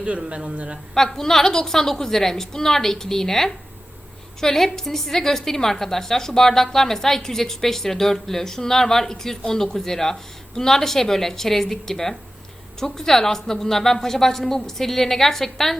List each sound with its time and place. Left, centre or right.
0.3 s a man's voice: right
0.9 s a woman's voice: centre